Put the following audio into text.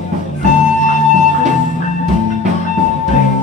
(no speech)